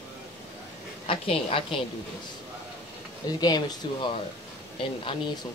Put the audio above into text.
I can't do this. This game is too hard, and I need some.